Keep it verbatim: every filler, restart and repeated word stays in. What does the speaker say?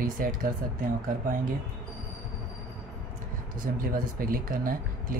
Reset कर सकते हैं और कर पाएंगे। तो सिंपली बस इस पर क्लिक करना है। क्लिक।